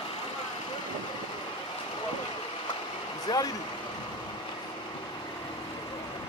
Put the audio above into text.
Mzee Alidi.